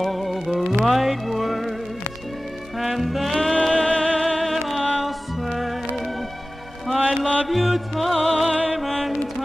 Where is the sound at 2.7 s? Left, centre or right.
Centre.